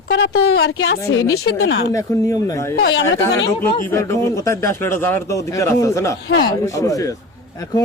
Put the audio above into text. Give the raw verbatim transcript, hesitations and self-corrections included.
করা তো আর কি আছে, নিষিদ্ধ না। এখন এখন নিয়ম নাই। কই আমরা তো জানি। ঢুকলো কিভাবে ঢুকলো, কোথায় দিয়ে আসলো, এটা জানার তো অধিকার আছে, আছে না? হ্যাঁ। অবশ্যই আছে। এখন।